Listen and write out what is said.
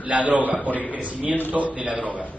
La droga, por el crecimiento de la droga.